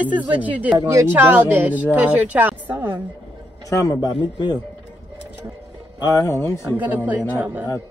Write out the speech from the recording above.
This is what you do. You're childish because you're child. Song. Trauma by Meek Mill. All right, hold on. Let me see. I'm gonna play Trauma.